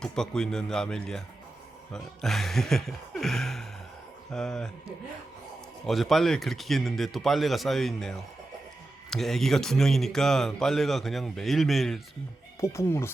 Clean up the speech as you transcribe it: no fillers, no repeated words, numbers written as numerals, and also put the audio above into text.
북 받고 있는 아멜리아. 아, 어제 빨래를 그렇게 했는데 또 빨래가 쌓여 있네요. 아기가 두 명이니까 빨래가 그냥 매일매일 폭풍으로.